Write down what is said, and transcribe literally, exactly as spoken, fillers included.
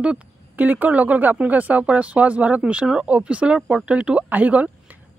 Click কৰাৰ লগে লগে আপোনালোকে চাব পাৰে, স্বচ্ছ ভাৰত মিছনৰ অফিচিয়েলৰ পৰ্টেলটো আহি গ'ল।